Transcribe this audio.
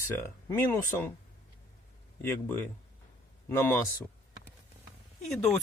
Мінусом, якби на масу. І до